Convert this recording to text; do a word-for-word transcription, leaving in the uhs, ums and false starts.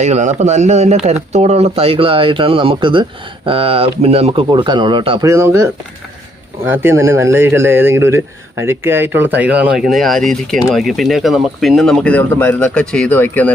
തൈകളാണ്. അപ്പോൾ നല്ല നല്ല കരുത്തോടുള്ള തൈകളായിട്ടാണ് നമുക്കിത് ആ, പിന്നെ നമുക്ക് കൊടുക്കാനുള്ളത് കേട്ടോ. അപ്പോഴേ നമുക്ക് ആദ്യം തന്നെ നല്ല രീതിയിലുള്ള ഏതെങ്കിലും ഒരു അഴുക്കായിട്ടുള്ള തൈകളാണ് വയ്ക്കുന്നത്, ആ രീതിക്ക് അങ്ങ് വയ്ക്കും. പിന്നെയൊക്കെ നമുക്ക് പിന്നെ നമുക്ക് ഇതേപോലത്തെ മരുന്നൊക്കെ ചെയ്ത് വയ്ക്കാൻ.